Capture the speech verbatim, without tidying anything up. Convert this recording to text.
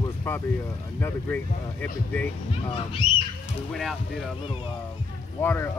Was probably uh, another great uh, epic day. Um, we went out and did a little uh, water.